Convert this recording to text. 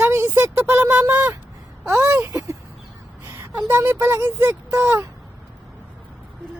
Dami insekto pala, mama. Ay! Ang dami palang insekto.